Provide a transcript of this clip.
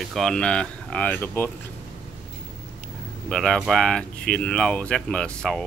Con iRobot Braava chuyên lau ZM6.